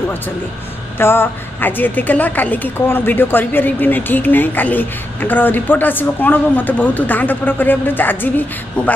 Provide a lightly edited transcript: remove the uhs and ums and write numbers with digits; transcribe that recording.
ଅଛନ୍ତି। ତ ଆଜି ଏତିକି ହେଲା। କାଲିକି କ'ଣ ଭିଡ଼ିଓ କରିପାରିବି କି ନାହିଁ ଠିକ୍ ନାହିଁ। କାଲି ତାଙ୍କର ରିପୋର୍ଟ ଆସିବ, କ'ଣ ହେବ, ମୋତେ ବହୁତ ଧାଁ ଧପଡ଼ କରିବାକୁ ପଡ଼ୁଛି। ଆଜି ବି ମୁଁ।